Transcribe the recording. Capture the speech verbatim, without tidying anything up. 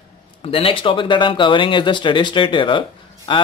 The next topic that I'm covering is the steady state error.